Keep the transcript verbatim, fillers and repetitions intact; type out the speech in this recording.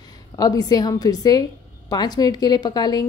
अब इसे हम फिर से पाँच मिनट के लिए पका लेंगे।